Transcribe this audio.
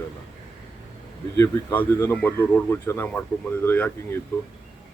BJP ಕಾಲದಿಂದನೂ ಮೊದಲು ರೋಡ್ಗಳು ಚೆನ್ನಾಗಿ ಮಾಡ್ಕೊಂಡು ಬಂದಿದ್ರೆ ಯಾಕೆ ಹಿಂಗಿತ್ತು?